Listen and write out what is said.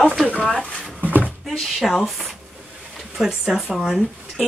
I also got this shelf to put stuff on.